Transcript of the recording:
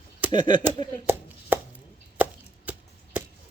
ไม่เคยกิน